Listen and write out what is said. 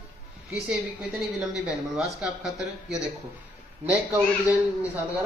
किसी भी कितनी भी लंबी बहन बनवा सका आप खातर। ये देखो नेक का और डिजाइन निशान लगा।